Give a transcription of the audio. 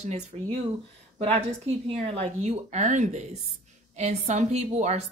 Is for you, but I just keep hearing like you earned this. And some people are